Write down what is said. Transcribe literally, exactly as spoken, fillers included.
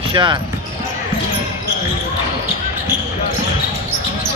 Shot.